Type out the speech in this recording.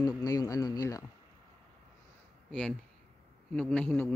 Hinog na yung ano nila. Ayan. Hinog na hinog.